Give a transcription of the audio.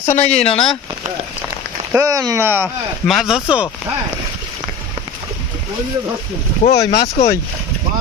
নাকি না না না মাছ ধরছো? কই মাছ কই?